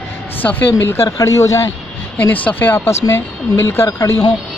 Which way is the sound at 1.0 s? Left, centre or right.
Left.